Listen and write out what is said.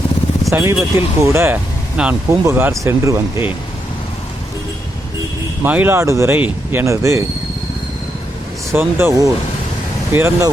சமீபத்தில் கூட நான் பூம்புகார் சென்று வந்தேன். மயிலாடுதுறை எனது சொந்த ஊர், பிறந்த.